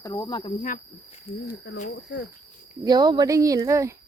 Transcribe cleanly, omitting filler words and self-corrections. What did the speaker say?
ตะโลมากับมีฮับ นี่ตะโลซื่อ เดี๋ยวบ่ได้ยินเลย